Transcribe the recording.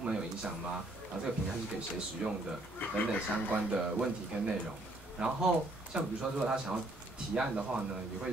门有影响吗？然后这个平台是给谁使用的？等等相关的问题跟内容。然后像比如说，如果他想要提案的话呢，也会。